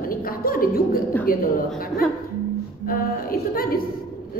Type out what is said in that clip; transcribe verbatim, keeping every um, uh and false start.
Menikah tuh ada juga gitu loh, karena uh, itu tadi.